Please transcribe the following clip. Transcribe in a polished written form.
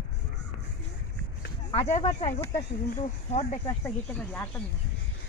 হাজারবার ট্রাই করতেছি, কিন্তু অর্ধেক রাস্তা যেতে পারি, আর পারি না।